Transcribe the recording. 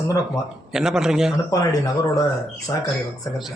சந்தனகுமார். என்ன பண்ணுறீங்க? அனுப்பானடி நகரோட சககாரி செக்ரட்டரி.